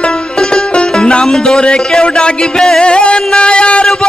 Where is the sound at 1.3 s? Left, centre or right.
Centre.